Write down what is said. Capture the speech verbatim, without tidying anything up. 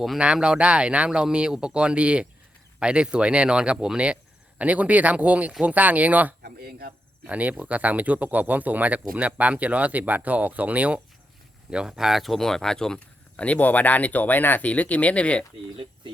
ผมน้ำเราได้น้ำเรามีอุปกรณ์ดี ไปได้สวยแน่นอนครับผมอันนี้ อันนี้คุณพี่ทำโครงโครงสร้างเองเนาะ ทำเองครับ อันนี้ก็สั่งเป็นชุดประกอบพร้อมส่งมาจากผมเนี่ยปั๊มเจ็ดร้อยสิบบาทท่อออกสองนิ้ว เดี๋ยวพาชมหน่อยพาชม อันนี้บ่อบาดาลนี่เจาะไว้หน้าสี่ลึกกี่เมตรเนี่ยพี่ สี่ลึกสี่